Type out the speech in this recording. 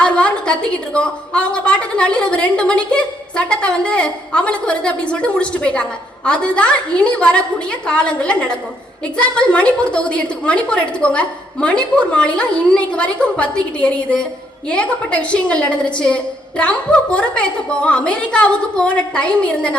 வார்னு கத்திக்கிட்டு இருக்கோம். அவங்க பாட்டுக்கு நள்ளிரவு 2 மணிக்கு சட்டத்தை வந்து அமலுக்கு வருது அப்படின்னு சொல்லிட்டு முடிச்சுட்டு போயிட்டாங்க. அதுதான் இனி வரக்கூடிய காலங்கள்ல நடக்கும். எக்ஸாம்பிள் மணிப்பூர் தொகுதி மணிப்பூர் எடுத்துக்கோங்க. மணிப்பூர் மாநிலம் இன்னைக்கு வரைக்கும் பத்திக்கிட்டு எரியுது. ஏகப்பட்ட விஷயங்கள் நடந்துருச்சு. ட்ரம்ப் பொறுப்பேற்றப்போ அமெரிக்காவுக்கு போன டைம் இருந்த.